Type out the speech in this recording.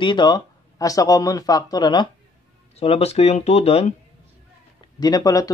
Dito, as a common factor, ano? So, labas ko yung 2 doon. Di na pala to.